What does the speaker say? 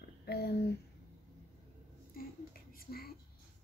كان اسمها إيه؟